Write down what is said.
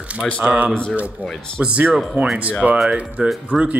My start was 0 points. Was 0 points, but the Grookey